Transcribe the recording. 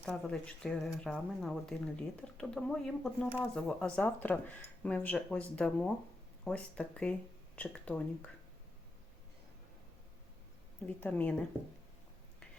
Ставили 4 грами на 1 літр, то дамо їм одноразово. А завтра ми вже ось дамо ось такий чектонік. Вітаміни.